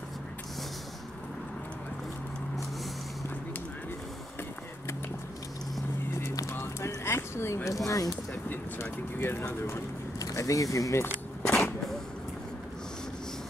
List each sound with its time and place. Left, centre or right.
6.1 s a sound: left
6.5 s music: left
7.1 s speech: left
8.5 s speech: left
10.1 s vehicle: left